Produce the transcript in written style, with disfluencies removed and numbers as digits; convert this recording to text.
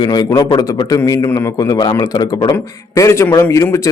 நோய் குணப்படுத்தப்பட்டு மீண்டும் நமக்கு வந்து வராமல் தடுக்கப்படும். பேரிச்சம்பழம் இரும்பு.